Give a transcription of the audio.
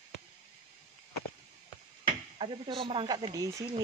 Ada betul orang merangkak tadi sini.